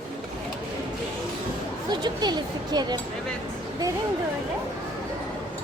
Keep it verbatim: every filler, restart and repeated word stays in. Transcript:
Sucuk delisi Kerim. Evet. Derin de öyle.